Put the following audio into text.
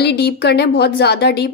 Deep करना है, बहुत ज़्यादा डीप।